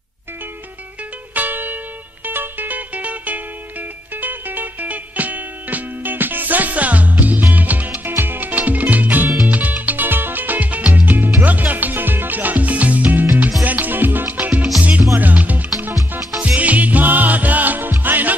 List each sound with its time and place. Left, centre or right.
1.3 s music: right